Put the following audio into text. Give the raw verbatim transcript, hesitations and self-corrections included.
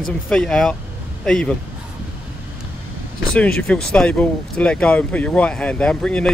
And feet out even. So as soon as you feel stable, to let go and put your right hand down, bring your knee.